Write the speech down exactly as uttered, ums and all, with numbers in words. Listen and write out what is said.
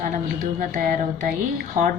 చాలా మృదువుగా తయారవుతాయి. హాట్.